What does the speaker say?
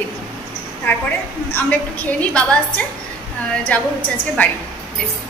তারপরে আমরা একটু খেয়ে নিই, বাবা আসছে, যাবো হচ্ছে আজকে বাড়ি। বেশ।